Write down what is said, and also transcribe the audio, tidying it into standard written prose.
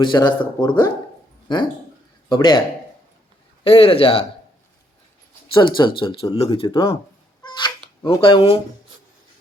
हुशार असतं का पोरग? हां बबड्या, ए राजा, चल चल चल चल, लगेच येतो. हो काय हो.